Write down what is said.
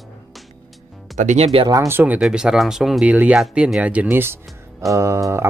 Tadinya biar langsung gitu ya, bisa langsung diliatin ya jenis.